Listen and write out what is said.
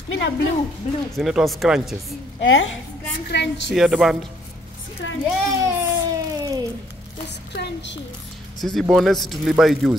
Mimi na blue, blue. Zinaitwa scrunches. Eh? Scrunchies. Si headband. Yay! The scrunchies. Sisi bonus tulibuy juzi.